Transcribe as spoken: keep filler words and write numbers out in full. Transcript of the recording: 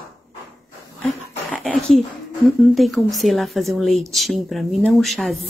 Aqui, não, não tem como, sei lá, fazer um leitinho pra mim, não um chazinho.